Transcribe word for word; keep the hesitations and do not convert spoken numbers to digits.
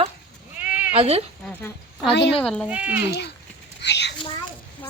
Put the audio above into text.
அது? அதுவுமே வெள்ளை தான்.